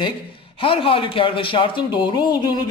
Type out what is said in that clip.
Her halükarda şartın doğru olduğunu.